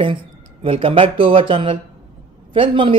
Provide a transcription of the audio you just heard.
Friends, welcome back to our channel. Friends, మనం.